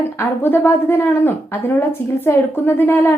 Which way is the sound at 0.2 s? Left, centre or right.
Left.